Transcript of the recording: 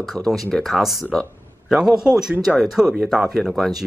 可动性给卡死了。然后后裙角也特别大片的关系。